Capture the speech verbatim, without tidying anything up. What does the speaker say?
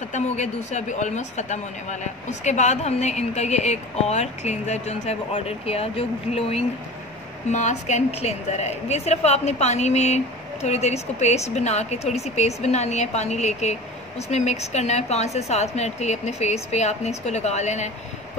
ख़त्म हो गया, दूसरा भी ऑलमोस्ट ख़त्म होने वाला है। उसके बाद हमने इनका ये एक और क्लींजर जो है वो ऑर्डर किया, जो glowing mask and cleanser है। ये सिर्फ आपने पानी में थोड़ी देर इसको पेस्ट बना के, थोड़ी सी पेस्ट बनानी है, पानी लेके उसमें मिक्स करना है, पाँच से सात मिनट के लिए अपने फेस पे आपने इसको लगा लेना है।